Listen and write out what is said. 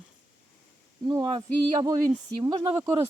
Ну, або він сів. Можна використовувати.